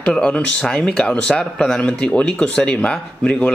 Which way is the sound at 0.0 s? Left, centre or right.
Centre.